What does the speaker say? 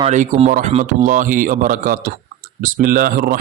അലൈക്കും വറഹ്മത്തുള്ളാഹി വബറകാതുഹു. ബിസ്മില്ലാഹിർ.